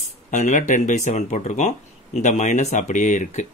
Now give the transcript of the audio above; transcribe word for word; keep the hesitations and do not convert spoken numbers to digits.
அதனால ten by seven போட்டிருக்கோம். இந்த மைனஸ் அப்படியே இருக்குது.